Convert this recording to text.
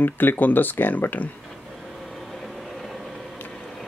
And click on the scan button.